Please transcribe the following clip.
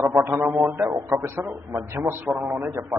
పఠనము అంటే ఒక్క పిసరు మధ్యమ స్వరంలోనే చెప్పాలి.